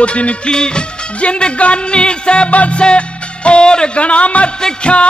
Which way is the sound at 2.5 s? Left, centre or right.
Left.